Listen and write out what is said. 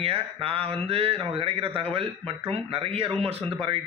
நான் வந்து நமக்கு கிடைக்கிற தகவல் மற்றும் நிறைய ரூமர்ஸ் வந்து பரவிட்டு.